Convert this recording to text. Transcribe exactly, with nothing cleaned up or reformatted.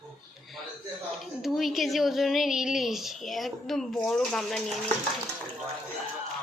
দুই কেজি ওজনের ইলিশ, একদম বড় গামলা নিয়ে নিয়েছি।